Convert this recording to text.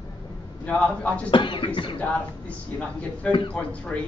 You know, I just been looking at some data for this year and I can get 30.3.